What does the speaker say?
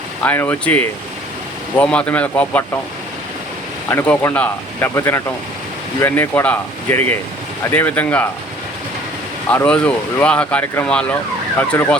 ఆయన వచ్చి గోమాత మీద కోపపడటం, అనుకోకుండా దెబ్బతినటం ఇవన్నీ కూడా జరిగాయి. అదేవిధంగా ఆ రోజు వివాహ కార్యక్రమాల్లో ఖర్చుల కోసం.